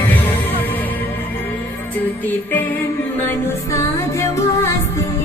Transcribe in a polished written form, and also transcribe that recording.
จุติเป็นมนุสาเทวาสี